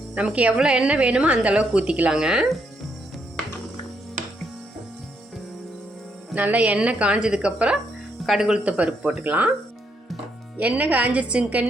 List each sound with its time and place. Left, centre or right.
0.3 s speech: right
6.3 s speech: right; by 8.6 s centre
8.6 s speech: right
9.2 s speech: right
10.6 s speech: right